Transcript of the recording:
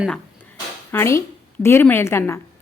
आणि धीर मिळेल त्यांना.